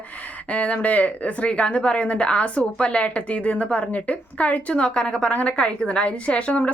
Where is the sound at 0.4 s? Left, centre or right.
Left.